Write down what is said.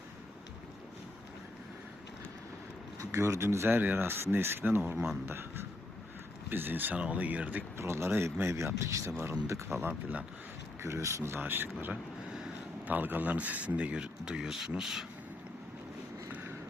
Bu gördüğünüz her yer aslında eskiden ormandı. Biz insanoğlu girdik buralara, ev mev yaptık işte, barındık falan filan. Görüyorsunuz ağaçlıkları. Dalgaların sesini de duyuyorsunuz.